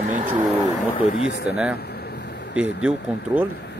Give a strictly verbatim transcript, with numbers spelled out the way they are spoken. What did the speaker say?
O motorista, né, perdeu o controle.